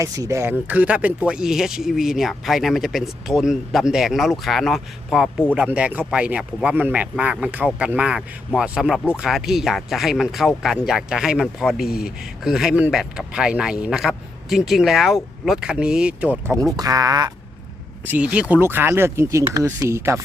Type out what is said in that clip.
สีแดง คือถ้าเป็นตัว eHEV เนี่ยภายในมันจะเป็นโทนดำแดงเนาะลูกค้าเนาะพอปูดำแดงเข้าไปเนี่ยผมว่ามัน match มากมันเข้ากันมาก เหมาะสำหรับลูกค้าที่อยากจะให้มันเข้ากัน อยากจะให้มันพอดี คือให้มัน match กับภายในนะครับ จริงๆแล้วรถคันนี้โจทย์ของลูกค้า สีที่คุณลูกค้าเลือกจริง ๆ คือสีกา